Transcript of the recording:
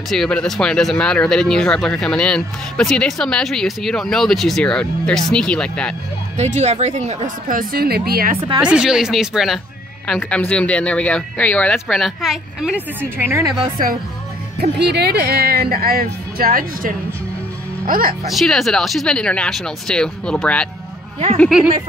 Too, but at this point it doesn't matter. They didn't use replica coming in. But see, they still measure you, so you don't know that you zeroed. They're sneaky like that. They do everything that they're supposed to, and they BS about it. This is Julie's niece, Brenna. I'm zoomed in. There we go. There you are. That's Brenna. Hi, I'm an assistant trainer, and I've also competed, and I've judged, and all that fun. She does it all. She's been to internationals too, little brat. Yeah, and my